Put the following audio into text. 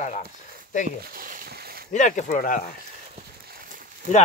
Tengue. Mirad qué floradas. Mirad.